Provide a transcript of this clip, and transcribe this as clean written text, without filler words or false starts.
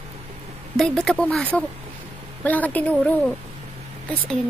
Dahil ba't ka pumasok? Wala kang tinuro. Tapos ayun.